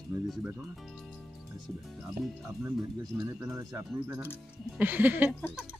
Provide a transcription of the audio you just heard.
मैं जैसे बैठा हूँ ना, ऐसे बैठते हैं। अभी आपने जैसे मैंने पहना वैसे आपने भी पहना ना।